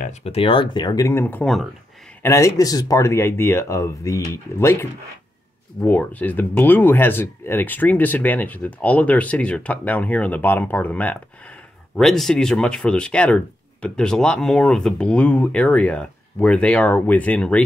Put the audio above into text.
But they are getting them cornered. And I think this is part of the idea of the Lake Wars, is the blue has an extreme disadvantage that all of their cities are tucked down here on the bottom part of the map. Red cities are much further scattered, but there's a lot more of the blue area where they are within